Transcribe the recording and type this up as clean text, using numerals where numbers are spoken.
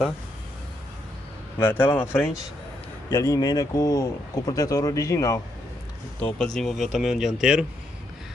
Tá? Vai até lá na frente e ali emenda com o protetor original. Tô para desenvolver também o dianteiro.